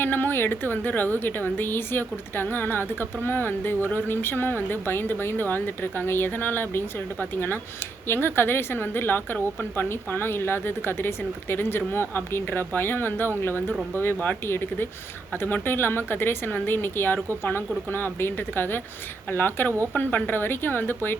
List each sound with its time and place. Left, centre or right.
0.0 s a woman's voice: left